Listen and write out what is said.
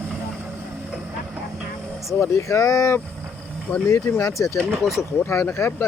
สวัสดีครับ วันนี้ทีมงานเสี่ยเจนแมคโครสุโขทัยนะครับได้